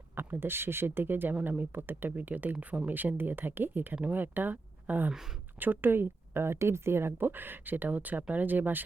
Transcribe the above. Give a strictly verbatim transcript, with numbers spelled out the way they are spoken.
আপনাদের শেষের দিকে যেমন আমি প্রত্যেকটা ভিডিওতে ইনফরমেশন দিয়ে থাকি, এখানেও একটা ছোট্ট টিপস দিয়ে রাখবো। সেটা হচ্ছে আপনারা যে বাসায়